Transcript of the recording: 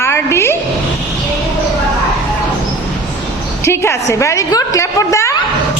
ঠিক আছে, very good, clap for them.